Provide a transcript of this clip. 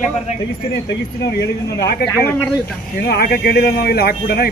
ತೆಗಿಸ್ತೀನಿ ತೆಗಿಸ್ತೀನಿ ಅವ್ನು ಹೇಳಿದ್ದೀನಿ ನಾನು. ಹಾಕಕ್ಕೆ ಏನೋ ಹಾಕಕ್ಕೆ ಹೇಳಿಲ್ಲ ನಾವು, ಇಲ್ಲಿ ಹಾಕ್ಬಿಡೋಣ.